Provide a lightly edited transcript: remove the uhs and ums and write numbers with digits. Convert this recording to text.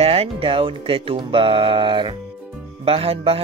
Dan daun ketumbar. Bahan-bahan.